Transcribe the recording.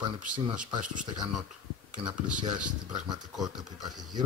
Πανεπιστήμιο να σπάσει το στεγανό του και να πλησιάσει την πραγματικότητα που υπάρχει γύρω.